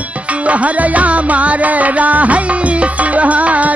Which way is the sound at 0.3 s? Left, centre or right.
Right.